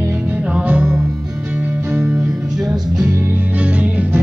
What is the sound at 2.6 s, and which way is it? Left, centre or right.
Music, centre.